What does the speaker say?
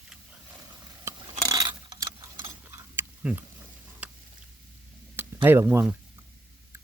ให้บักม่วง